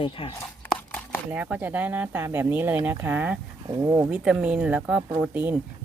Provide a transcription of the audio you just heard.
เลยค่ะ เสร็จแล้วก็จะได้หน้าตาแบบนี้เลยนะคะ โอ้วิตามินแล้วก็โปรตีน